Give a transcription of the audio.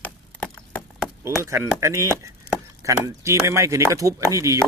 โอ้ คันอันนี้ คันจี้ใหม่ๆ คืนนี้ก็ทุบ อันนี้ดีอยู่